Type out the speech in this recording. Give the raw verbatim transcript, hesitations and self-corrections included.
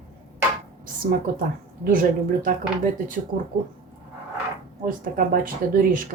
Смакота. Дуже люблю так робити цю курку. Ось така, бачите, доріжка.